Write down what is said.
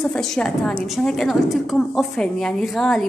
أشياء تانية. مشان هيك أنا قلت لكم often يعني غالبا.